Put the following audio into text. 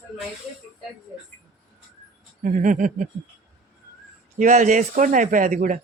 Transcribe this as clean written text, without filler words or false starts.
మైత్రి పిక్టాక్ చేస్తుంది. ఇవాళ చేసుకోండి, అయిపోయి అది కూడా.